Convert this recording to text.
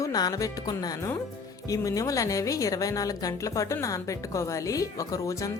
నానబెట్టుకున్నాను. ఈ మినుములు అనేవి 24 గంటల పాటు నానబెట్టుకోవాలి. ఒక రోజంతా.